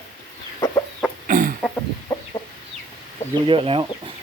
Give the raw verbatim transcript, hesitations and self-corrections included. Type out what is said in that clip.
อายุเยอะแล้ว